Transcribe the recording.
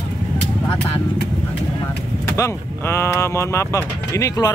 Selatan angin kemarin. Bang, mohon maaf Bang, ini keluarga.